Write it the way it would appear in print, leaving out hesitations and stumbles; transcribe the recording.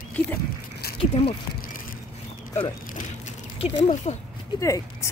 Get that motherfucker. Hold up. Get that motherfucker. Get that.